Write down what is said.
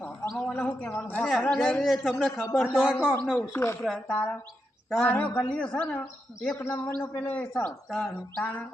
આમાં મને શું કહેવાનું? અરે ખબર નહીં? અત્યારે તમને ખબર તો હોય કે અમને ઓછું વપરાય. તારા તારો ગલીઓ છે ને, એક નંબરનો પેલો એ છે. તારું. તાણા.